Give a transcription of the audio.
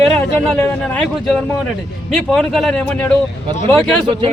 వేరే అజెండా లేదన్న నాయకుడు జగన్మోహన్ రెడ్డి. మీ పవన్ కళ్యాణ్ ఏమన్నాడు? లోకేష్.